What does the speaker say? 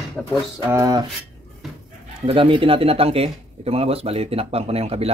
Tapos gagamitin natin na tangke. Ito mga boss, bali tinakpan ko na yung kabila.